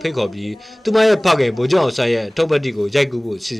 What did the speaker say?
ဖိတ်ခေါ်ပြီး သူမရဲ့ဖခင် ဗိုလ်ချုပ်အောင်ဆန်းရဲ့ အတ္ထုပ္ပတ္တိကို ရိုက်ကူးဖို့ စီ